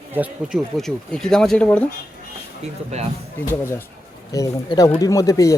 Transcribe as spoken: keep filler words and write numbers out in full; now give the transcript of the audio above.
Just প্রচুর প্রচুর। এই কী দাম আছে এটা বড়? তিনশো পঞ্চাশ। তিনশো পঞ্চাশ। এই দেখুন, এটা হুডির মধ্যে পেয়ে।